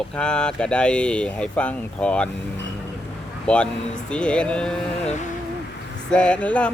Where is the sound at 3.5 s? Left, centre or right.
Centre.